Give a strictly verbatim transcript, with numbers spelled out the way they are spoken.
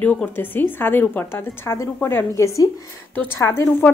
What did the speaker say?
করতেছি ছাদের উপর, তাদের ছাদের উপরে আমি গেছি। তো ছাদের উপর।